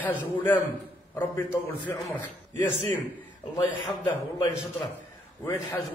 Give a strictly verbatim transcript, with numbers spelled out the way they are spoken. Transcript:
الحاج غلام ربي يطول في عمرك، ياسين الله يحفظه والله يستره، ويا الحاج.